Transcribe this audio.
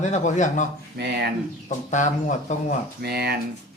เลยเนาะพอเที่ยงเนาะ แมน ต้องตามงวดต้องงวด แมน